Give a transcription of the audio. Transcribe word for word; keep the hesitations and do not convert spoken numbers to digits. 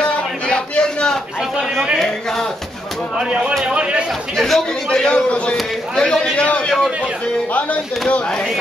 Y la pierna. Venga. Guardia, guardia, guardia, esa. Y el doble interior, José. El doble interior, José. Mano interior.